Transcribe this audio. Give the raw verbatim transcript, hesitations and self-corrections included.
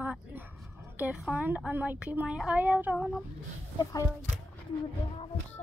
Not get fined. I might pee my eye out on them if I like do that or something.